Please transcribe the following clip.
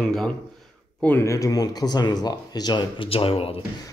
Qilingan. Полный remont qilsangizlar ajoyib bir joy bo'ladi.